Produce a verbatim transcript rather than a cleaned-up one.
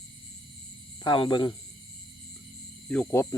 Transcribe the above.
พามาเบิง ลูกกบ.